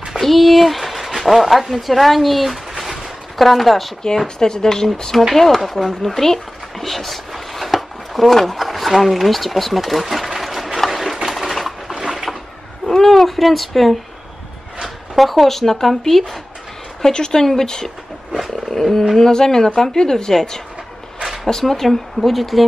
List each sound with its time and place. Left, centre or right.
0.2 s speech: centre
2.8 s a sound: centre
3.4 s speech: centre
4.4 s a woman's voice: centre
10.9 s train: centre
11.2 s a sound: centre
12.8 s speech: centre
15.1 s a woman's voice: centre
17.1 s speech: left
18.7 s a woman's voice: centre
21.8 s speech: centre